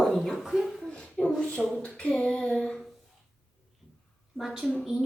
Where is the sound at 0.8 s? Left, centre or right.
Left.